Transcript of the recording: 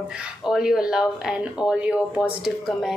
All your love and all your positive comments.